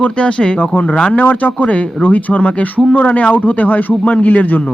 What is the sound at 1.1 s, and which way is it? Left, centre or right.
Speech, left.